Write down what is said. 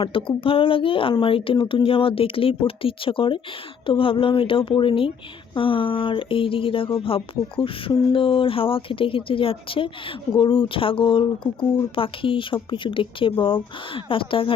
তো খুব ভালো লাগে, আলমারিতে নতুন জামা দেখলেই পরতে ইচ্ছা করে, তো ভাবলাম এটাও পরে নিই। আর এইদিকে দেখো ভাববো খুব সুন্দর হাওয়া খেতে খেতে যাচ্ছে, গরু ছাগল কুকুর পাখি সব কিছু দেখছে, বক রাস্তাঘাট।